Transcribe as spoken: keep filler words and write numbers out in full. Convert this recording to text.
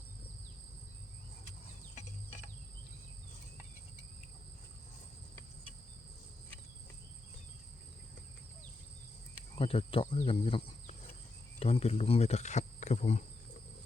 ก็จะเจาะด้วยกันพี่น้อง จอนเป็นหลุมไว้ตะขัดครับผม